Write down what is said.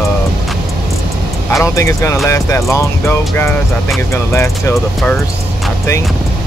I don't think it's gonna last that long though, guys. I think it's gonna last till the first, I think.